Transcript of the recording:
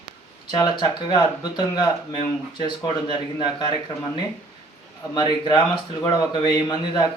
చాలా చక్కగా అద్భుతంగా మేము చేసుకోవడం జరిగింది ఆ కార్యక్రమాన్ని. మరి గ్రామస్తులు కూడా ఒక 1000 మంది దాకా.